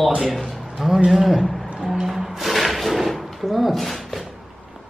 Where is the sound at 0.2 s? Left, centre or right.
Centre.